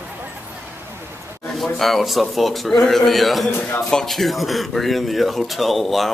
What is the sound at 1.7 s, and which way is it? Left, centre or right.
Speech, centre.